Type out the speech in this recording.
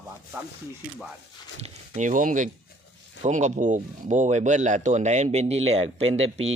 บาท 30-40 บาท นี่ผมก็ปลูกโบไว้เบิดล่ะ ต้นใดมันเป็นทีแรก เป็นแต่ปี